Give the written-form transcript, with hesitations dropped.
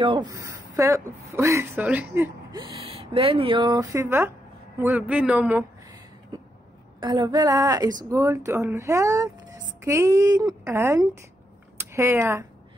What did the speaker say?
Your sorry, then your fever will be normal. Aloe vera is good on health, skin and hair.